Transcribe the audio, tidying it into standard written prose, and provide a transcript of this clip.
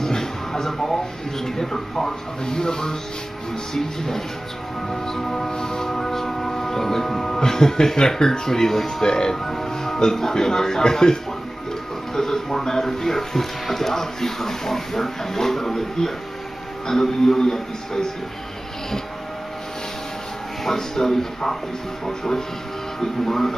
Has evolved into the different parts of the universe we see today. Don't lick me. It hurts when he licks the head. Doesn't feel very good. Because there's more matter here. A galaxy is going to form here, and we're going to live here. And there'll be nearly empty space here. By studying the properties of the fluctuations, we can learn about